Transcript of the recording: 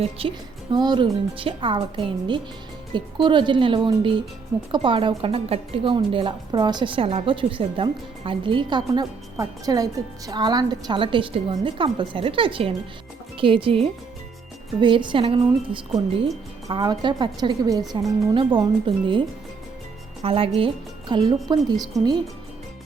వచ్చి నోరు నుంచి ఆవకాయ అండి. ఎక్కువ రోజులు నిలవ ఉండి ముక్క పాడవకుండా గట్టిగా ఉండేలా ప్రాసెస్ ఎలాగో చూసేద్దాం. అది కాకుండా పచ్చడి అయితే చాలా అంటే చాలా టేస్టీగా ఉంది. కంపల్సరీ ట్రై చేయండి. కేజీ వేరుశనగ నూనె తీసుకోండి. ఆవకాయ పచ్చడికి వేరుశనగ నూనె బాగుంటుంది. అలాగే కల్లుప్పుని తీసుకుని.